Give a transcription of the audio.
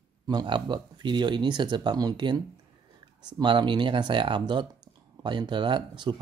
Mengupload video ini secepat mungkin. Malam ini akan saya upload paling telat.